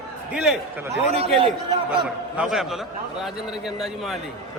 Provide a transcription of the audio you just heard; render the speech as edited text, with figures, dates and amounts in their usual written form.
दिले, दोन्ही केले. बरोबर. नाव काय आपल्याला? राजेंद्र गेंदाजी महाले. तर.